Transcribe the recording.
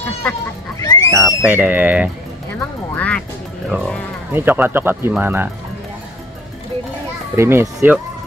Capek deh. Emang muat. Tuh. Ini coklat-coklat gimana? Gerimis, yuk.